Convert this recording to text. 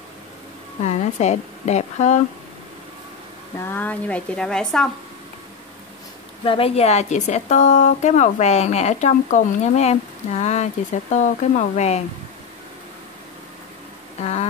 Và nó sẽ đẹp hơn. Đó, như vậy chị đã vẽ xong. Và bây giờ chị sẽ tô cái màu vàng này ở trong cùng nha mấy em. Đó, chị sẽ tô cái màu vàng. Đó.